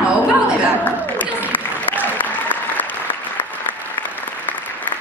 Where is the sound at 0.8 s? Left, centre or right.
Left.